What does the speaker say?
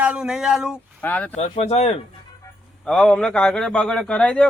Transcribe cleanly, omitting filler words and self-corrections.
આલું, નહીં આલું. પણ આ તો સરપંચ સાહેબ, હવે અમને કાગળે બાગળે કરાવી દો.